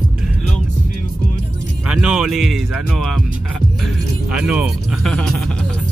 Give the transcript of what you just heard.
Lungs feel good. I know, ladies. I know. I know.